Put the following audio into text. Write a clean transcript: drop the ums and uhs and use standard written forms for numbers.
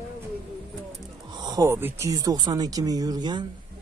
Xo'p, 292 ming yurgan.